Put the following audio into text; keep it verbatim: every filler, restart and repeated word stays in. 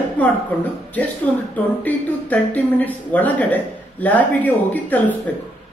ಮಾಡಿಕೊಂಡು ಜಸ್ಟ್ ಒಂದು twenty two thirty minutes ಒಳಗಡೆ ಲ್ಯಾಬಿಗೆ ಹೋಗಿ ತಲುಪಿಸ್ಬೇಕು.